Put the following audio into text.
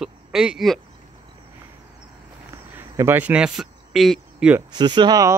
11月，110年11月14号。